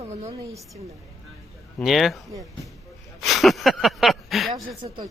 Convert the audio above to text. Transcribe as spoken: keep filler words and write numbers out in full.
Воно не їстівне. Ні? Ні. Я вже це точно.